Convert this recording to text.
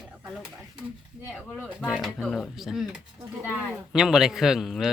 เอากระโหลก แล้วก็โหลดบ้าน แล้วกันโลดซะ จะได้ ยังบ่ได้ครึ่งเล